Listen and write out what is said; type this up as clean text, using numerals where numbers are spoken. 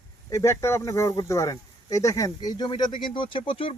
এই ব্যাগটা আপনি ব্যবহার করতে পারেন। এই দেখেন, এই জমিটাতে কিন্তু হচ্ছে প্রচুর।